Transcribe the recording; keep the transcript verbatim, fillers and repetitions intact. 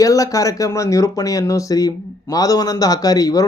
ಎಲ್ಲ ಕಾರ್ಯಕ್ರಮದ ನಿರೂಪಣೆಯನ್ನು ಶ್ರೀ ಮಾಧವಾನಂದ ಹಕಾರಿ ಇವರು.